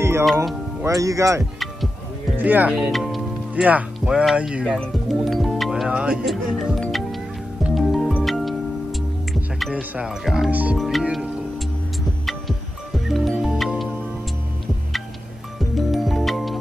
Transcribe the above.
Yo, where are you guys? Tia. Tia, where are you? Cancun. Where are you? Check this out, guys. Beautiful.